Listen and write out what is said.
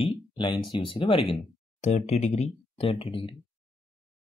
Lines use ചെയ്ത് വരയ്ക്കുന്നു. 30 degree, 30 degree.